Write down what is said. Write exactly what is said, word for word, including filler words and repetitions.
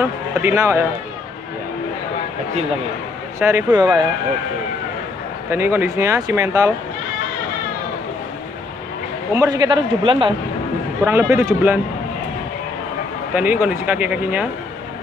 Betina Pak ya. Iya. Kecil tapi. Saya review ya Pak ya. Oke. Dan ini kondisinya simental. Umur sekitar tujuh bulan Pak. Kurang lebih tujuh bulan. Dan ini kondisi kaki-kakinya.